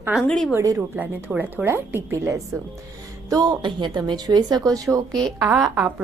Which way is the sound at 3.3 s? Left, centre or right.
Right.